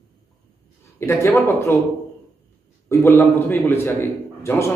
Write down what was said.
এটা কেবলমাত্র ওই বললাম, প্রথমেই বলেছি আগে, জনসংখ্যা।